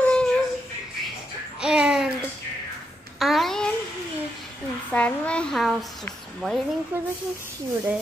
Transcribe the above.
And I am here inside my house just waiting for the computer.